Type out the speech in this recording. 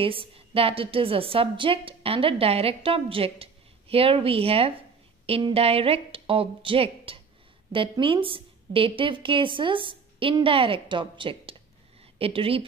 That it is a subject and a direct object. Here we have indirect object. That means dative case is indirect object. It